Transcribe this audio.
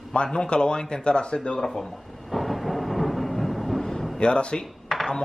Más nunca lo van a intentar hacer de otra forma. Y ahora sí, vamos.